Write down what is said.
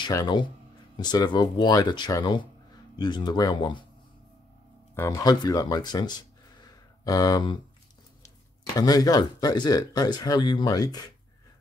Channel instead of a wider channel using the round one. Hopefully that makes sense. And there you go. That is it. That is how you make